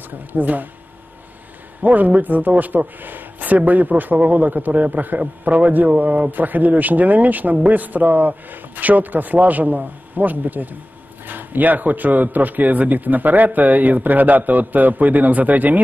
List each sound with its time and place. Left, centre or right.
0.3 s a man's voice: right
1.8 s a man's voice: right